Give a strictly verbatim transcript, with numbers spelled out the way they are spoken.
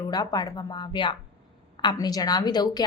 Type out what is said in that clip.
દરોડા પાડવામાં આવ્યા. આપને જણાવી દઉં કે.